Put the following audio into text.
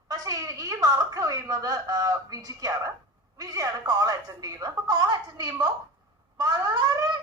പക്ഷെ ഈ നറുക്ക് വീഴുന്നത് വിജിക്കാണ്. വിജിയാണ് കോൾ അറ്റൻഡ് ചെയ്യുന്നത്. അപ്പൊ കോൾ അറ്റൻഡ് ചെയ്യുമ്പോ വളരെ